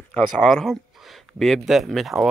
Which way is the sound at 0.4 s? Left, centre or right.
Centre.